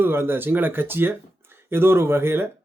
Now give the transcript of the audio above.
அந்த சிங்கள கட்சியை ஏதோ ஒரு வகையில்